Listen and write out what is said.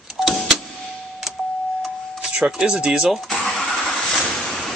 This truck is a diesel.